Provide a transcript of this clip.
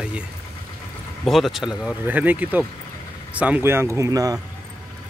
ये बहुत अच्छा लगा। और रहने की तो शाम को यहाँ घूमना।